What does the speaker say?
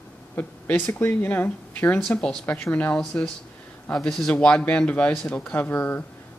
But basically, you know, pure and simple spectrum analysis. This is a wideband device. It'll cover